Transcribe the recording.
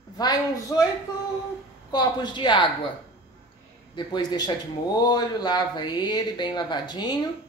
Vai uns 8 copos de água. Depois deixa de molho, lava ele bem lavadinho.